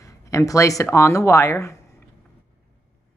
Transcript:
and place it on the wire.